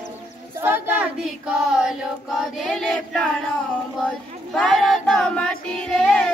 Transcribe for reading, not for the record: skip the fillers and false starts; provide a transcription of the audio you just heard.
ଶତାଧିକ ଲୋକ ଦେଲେ ପ୍ରାଣ ବଳି ଭାରତ ମାଟିରେ।